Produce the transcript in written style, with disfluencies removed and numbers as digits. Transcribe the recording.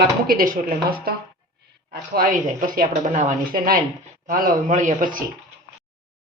મૂકી દઈશું એટલે મસ્ત આથો આવી જાય. પછી આપણે બનાવવાની છે નાન. તો હાલો, મળીએ પછી.